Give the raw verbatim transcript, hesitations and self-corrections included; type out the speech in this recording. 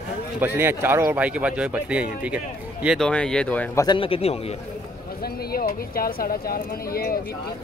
बछलियाँ चारों और भाई के पास जो है बछलियाँ ही हैं, ठीक है। ये दो हैं, ये दो हैं। वजन में कितनी होंगी ये? वजन में ये होगी चार साढ़े चार मन, ये होगी।